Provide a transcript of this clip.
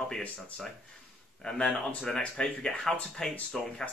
Hobbyist, I'd say. And then onto the next page, we get how to paint Stormcast.